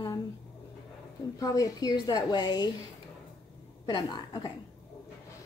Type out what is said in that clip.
It probably appears that way, but I'm not. Okay.